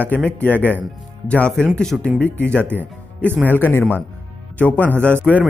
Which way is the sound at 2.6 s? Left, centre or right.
Right.